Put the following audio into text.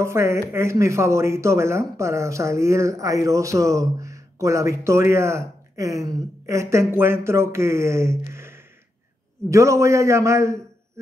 Es mi favorito, ¿verdad? Para salir airoso con la victoria en este encuentro que yo lo voy a llamar.